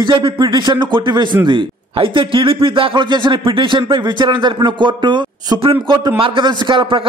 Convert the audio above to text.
BJP పిటిషన్ను కొట్టివేసింది. అయితే టీడీపీ దాఖలు చేసిన పిటిషన్పై విచారణ జరిపిన court supreme court మార్గదర్శకాల ప్రకారం.